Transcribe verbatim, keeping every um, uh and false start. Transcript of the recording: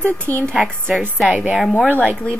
Of teen texters say they are more likely.